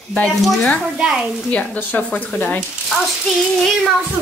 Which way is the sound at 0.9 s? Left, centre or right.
Centre.